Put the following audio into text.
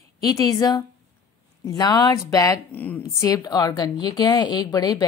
It is a large bag shaped organ. ये क्या है? एक बड़े।